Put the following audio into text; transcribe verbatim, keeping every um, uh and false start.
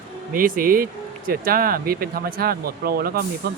มีสีเจิดจ้า มีเป็นธรรมชาติโหมด Pro แล้วก็มีเพิ่ม